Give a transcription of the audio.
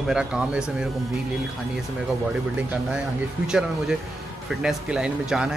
मेरा काम है, ऐसे मेरे को मील लील खानी है, ऐसे मेरे को बॉडी बिल्डिंग करना है, आगे फ्यूचर में मुझे फिटनेस की लाइन में जाना है।